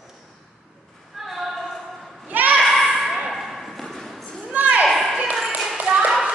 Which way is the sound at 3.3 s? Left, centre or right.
Centre.